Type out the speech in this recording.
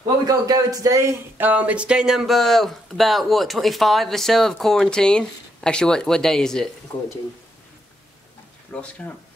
What we got going today, it's day number about, what, 25 or so of quarantine. Actually, what day is it, quarantine? Lost count.